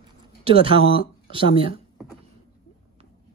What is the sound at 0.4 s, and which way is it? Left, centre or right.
Speech, right.